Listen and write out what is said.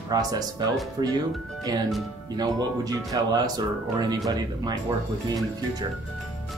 Process felt for you, and what would you tell us or anybody that might work with me in the future?